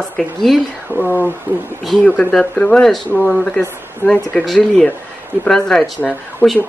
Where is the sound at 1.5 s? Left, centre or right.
Right.